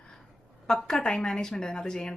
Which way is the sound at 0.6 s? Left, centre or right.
Centre.